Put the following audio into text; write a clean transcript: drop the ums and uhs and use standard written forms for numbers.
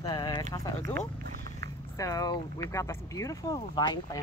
The Casa Azul. So we've got this beautiful vine plant.